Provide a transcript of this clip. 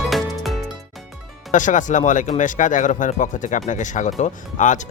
দর্শক আসসালামু আলাইকুম, মেশকাত এগ্রো ফার্মের পক্ষ থেকে আপনাকে স্বাগত। আজ